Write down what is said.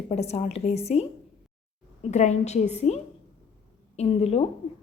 ఇప్పుడు సాల్ట్ వేసి గ్రైండ్ చేసి ఇందులో.